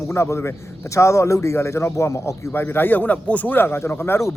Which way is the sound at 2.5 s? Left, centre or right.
Left.